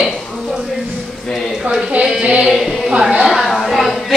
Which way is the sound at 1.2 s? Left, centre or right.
Centre.